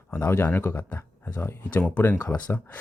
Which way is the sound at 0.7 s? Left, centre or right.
Left.